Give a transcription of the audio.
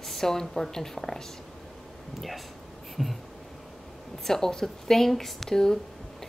So important for us. Yes. So also thanks to